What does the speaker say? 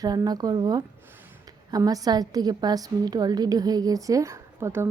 রান্না করব। আমার 4 থেকে 5 মিনিট অলরেডি হয়ে গেছে। প্রথম।